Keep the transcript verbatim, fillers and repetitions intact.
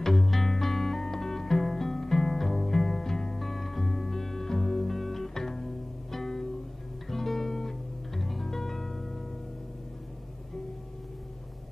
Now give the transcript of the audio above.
(no speech)